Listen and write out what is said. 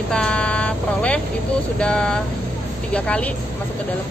Kita peroleh itu sudah 3 kali masuk ke dalam.